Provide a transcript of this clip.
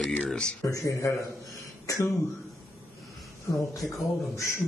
Years. Machine had a two, I don't know what they called them,